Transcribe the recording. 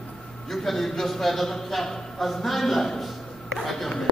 You can even justify that a cat has 9 lives. I can.